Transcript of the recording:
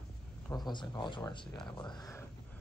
Northwestern College, Orange City, Iowa.